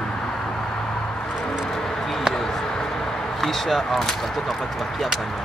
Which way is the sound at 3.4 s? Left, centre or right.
Centre.